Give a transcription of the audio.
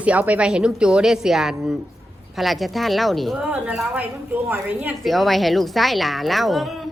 สิเอาไปไว้ให้หนุ่มโจเด้ เสื้อพระราชทานลาวนี่ เออ นั่นล่ะ ไว้หนุ่มโจห้อยไว้เฮียน สิเอาไว้ให้ลูกชายหล่าลาว